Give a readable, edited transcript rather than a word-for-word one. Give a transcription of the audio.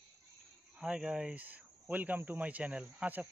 Hi guys, welcome to my channel. आज।